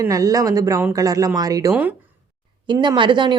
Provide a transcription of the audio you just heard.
நல்லா வந்து ப்ரௌன் கலரில் மாறிடும். இந்த மருதாணி.